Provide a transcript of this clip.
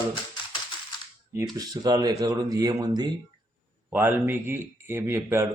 ఈ పుస్తకాలు ఎక్కడ ఉంది, ఏముంది, వాల్మీకి ఏమి చెప్పాడు?